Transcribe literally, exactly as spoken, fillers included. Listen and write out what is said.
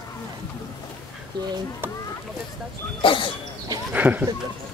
Pięknie.